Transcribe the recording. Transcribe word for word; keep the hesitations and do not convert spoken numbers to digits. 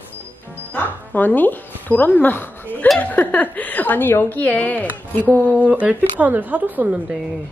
나? 아니, 돌았나? 아니, 여기에 이거 엘피판을 사줬었는데.